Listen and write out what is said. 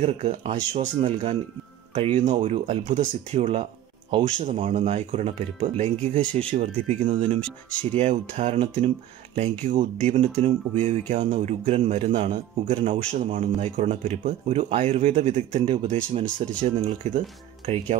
ർക്ക് ആശ്വാസം നൽകാൻ കഴിയുന്ന ഒരു അത്ഭുത സിദ്ധിയുള്ള ഔഷധമാണ് നായ്ക്കുരണപ്പരിപ്പ്. ലൈംഗിക ശേഷി വർദ്ധിപ്പിക്കുന്നതിനും ശരിയായ ഉദ്ധാരണത്തിനും ലൈംഗിക ഉദ്ദീപനത്തിനും ഉപയോഗിക്കാവുന്ന ഒരു ഉഗ്രൻ മരുന്നാണ്, ഉഗ്രൻ ഔഷധമാണ് നായ്ക്കുരണപ്പരിപ്പ്. ഒരു ആയുർവേദ വിദഗ്ധന്റെ ഉപദേശമനുസരിച്ച് നിങ്ങൾക്കിത് കഴിക്കാം.